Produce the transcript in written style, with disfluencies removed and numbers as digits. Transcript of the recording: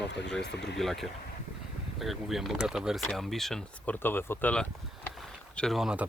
Także jest to drugi lakier. Tak jak mówiłem, bogata wersja Ambition, sportowe fotele, czerwona.